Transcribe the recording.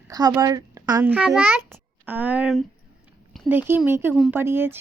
খাবার আনতে। আর দেখি মেয়েকে ঘুম পাড়িয়েছি।